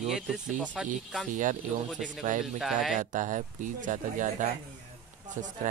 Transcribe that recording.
ये दृश्य बहुत ही कम शेयर एवं सब्सक्राइब में क्या जाता है, प्लीज़ ज़्यादा से ज़्यादा सब्सक्राइब।